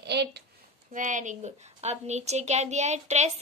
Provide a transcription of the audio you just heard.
Eight. Very good. अब नीचे क्या दिया है? ट्रेस।